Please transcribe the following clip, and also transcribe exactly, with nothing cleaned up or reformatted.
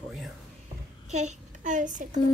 For you. Okay, I was.